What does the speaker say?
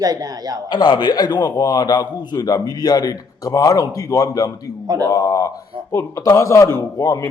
ခိုက်တန်းရပါ အဲ့ဒါပဲအဲ့တုန်းကကွာဒါအခုဆိုရင်ဒါမီဒီယာတွေကဘာတောင်တိသွားပြီလားမသိဘူးကွာဟုတ်အသားစားတွေကိုကွာမင်း။